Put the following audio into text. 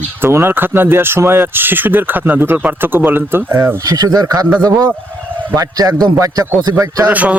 তো ওনার খাতনা দেওয়ার সময় আর শিশুদের খাতনা দুটোর পার্থক্য বলেন তো। শিশুদের খাতনা দেবো, বাচ্চা একদম বাচ্চা, কচি বাচ্চা। সহজ।